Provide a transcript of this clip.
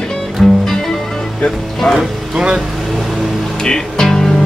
Ket, tonet. Ket.